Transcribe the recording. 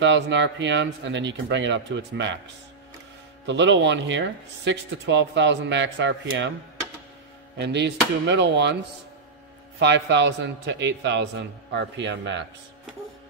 RPMs, and then you can bring it up to its max. The little one here, 6 to 12,000 max RPM, and these two middle ones, 5,000 to 8,000 RPM max.